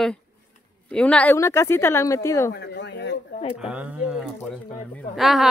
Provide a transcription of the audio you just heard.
Y una casita la han metido. Ahí está. Ah, por eso me mira. Ajá.